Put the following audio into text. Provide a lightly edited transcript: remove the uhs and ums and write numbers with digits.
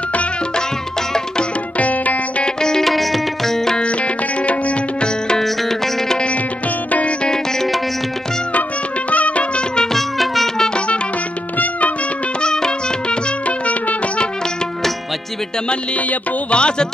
வச்சு விட்ட மல்லியப்பூ வாச.